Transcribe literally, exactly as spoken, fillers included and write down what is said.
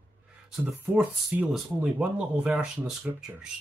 So the fourth seal is only one little verse in the scriptures.